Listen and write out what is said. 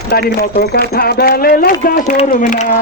দানির মতো কথা বলে লজ্জা শরম নাই।